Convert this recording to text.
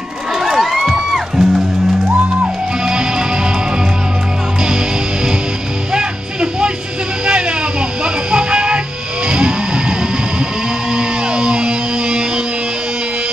Back to the Voices of the Night album, motherfucker!